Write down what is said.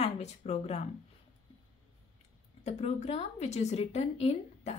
Language program. The program which is written in the